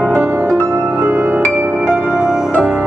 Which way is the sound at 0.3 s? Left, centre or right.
Right.